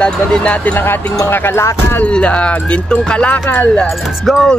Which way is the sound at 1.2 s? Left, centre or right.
Left.